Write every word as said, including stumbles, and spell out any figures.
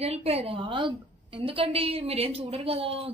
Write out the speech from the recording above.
Serial పేరా? ఎందుకండి, మీరేం చూడరు కదా.